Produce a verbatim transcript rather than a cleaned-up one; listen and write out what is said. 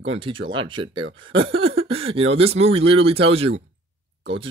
Going to teach you a lot of shit, though. You know, this movie literally tells you, go to